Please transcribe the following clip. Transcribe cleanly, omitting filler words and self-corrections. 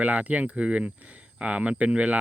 วลาเที่ยงคืน มันเป็นเวลา